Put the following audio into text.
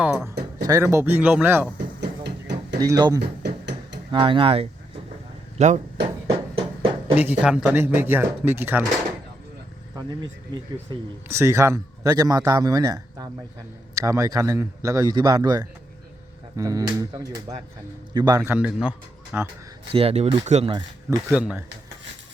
ก็ใช้ระบบยิงลมแล้ว ยิงลม ง่ายง่ายแล้วมีกี่คันตอนนี้มีกี่คัน ตอนนี้มีอยู่สี่ สี่คัน แล้วจะมาตามอีกไหมเนี่ย ตามไม่คันหนึ่ง ตามมาอีกคันหนึ่งแล้วก็อยู่ที่บ้านด้วย ครับต้องอยู่บ้านคันหนึ่ง อยู่บ้านคันหนึ่งเนาะอ่ะเสียเดี๋ยวไปดูเครื่องหน่อย ดูเครื่องหน่อย